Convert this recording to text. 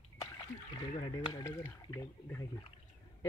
ডেগরা, ডেগরা, ডেগরা, দেখাইস না।